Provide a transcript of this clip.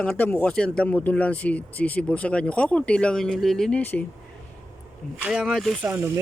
Ang damo kasi ang damo doon lang sisibol sa kanya. Kakunti lang yung lilinisin. Kaya nga doon sa ano,